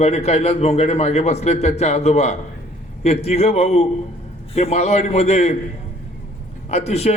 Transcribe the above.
कैलास भोंगाडे मागे बसले, त्याच्या आजोबा, हे तिघं भाऊ हे मालवाडीमध्ये अतिशय.